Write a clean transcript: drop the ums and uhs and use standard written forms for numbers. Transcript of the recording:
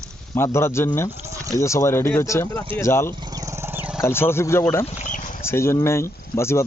মাছ ধরার জন্যে। এই যে সবাই রেডি করছে জাল, কাল সরস্বতী পূজা বটে, সেই জন্যেই বাসি ভাত।